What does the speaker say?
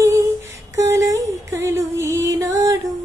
కలయికలు ఈనాడు.